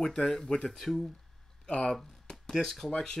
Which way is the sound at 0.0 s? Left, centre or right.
Centre.